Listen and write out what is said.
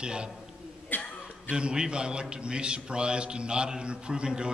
Dead. Then Levi looked at me, surprised, and nodded an approving go.